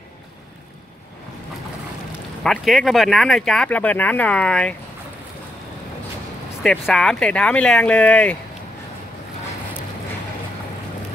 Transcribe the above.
Butt kick ระเบิดน้ำหน่อยครับระเบิดน้ำหน่อย step 3เตะเท้าไม่แรงเลย